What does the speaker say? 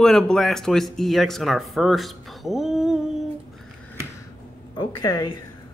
And a Blastoise EX on our first pull. Okay.